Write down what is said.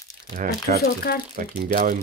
Aha, A tu są karty. W takim białym.